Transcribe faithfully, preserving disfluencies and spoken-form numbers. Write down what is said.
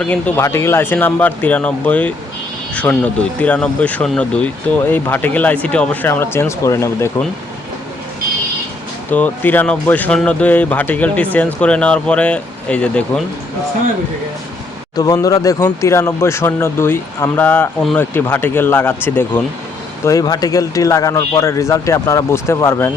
কিন্তু ভার্টিক্যাল আইসি নাম্বার তিরানব্বই শূন্য দুই, তিরানব্বই শূন্য দুই। তো এই ভার্টিক্যাল আইসিটি অবশ্যই আমরা চেঞ্জ করে নেব। দেখুন, তো তিরানব্বই শূন্য দুই এই ভার্টিক্যালটি চেঞ্জ করে নেওয়ার পরে এই যে দেখুন, তো বন্ধুরা দেখুন তিরানব্বই শূন্য দুই আমরা অন্য একটি ভার্টিক্যাল লাগাচ্ছি। দেখুন, তো এই ভার্টিক্যালটি লাগানোর পরে রেজাল্টটি আপনারা বুঝতে পারবেন।